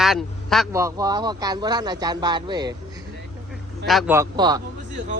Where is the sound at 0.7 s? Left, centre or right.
Centre.